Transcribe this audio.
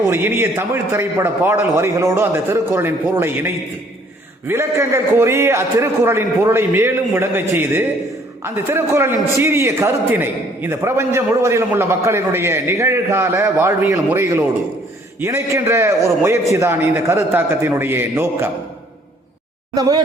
ஒரு இனிய தமிழ் திரைப்பட பாடல் வரிகளோடு அந்த திருக்குறளின் பொருளை இணைத்து விளக்கங்கள் கூறி அத்திருக்குறளின் பொருளை மேலும் விளங்கச் செய்து அந்த திருக்குறளின் சீரிய கருத்தினை இந்த பிரபஞ்சம் முழுவதிலும் உள்ள மக்களினுடைய நிகழ்கால வாழ்வியல் முறைகளோடு இணைக்கின்ற ஒரு முயற்சி தான் இந்த கருத்தாக்கத்தினுடைய நோக்கம். இந்த முயற்சி.